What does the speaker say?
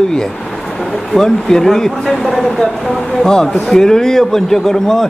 आहे, पण केरळी भरपूर सेंटर आहे, तर त्यातलं म्हणजे हां, तर केरळीय पंचकर्म.